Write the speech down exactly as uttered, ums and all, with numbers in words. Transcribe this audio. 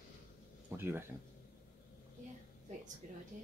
What do you reckon? Yeah, I think it's a good idea.